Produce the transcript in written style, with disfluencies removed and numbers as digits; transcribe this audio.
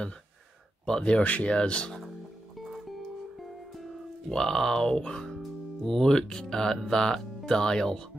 But there she is. Wow, look at that dial.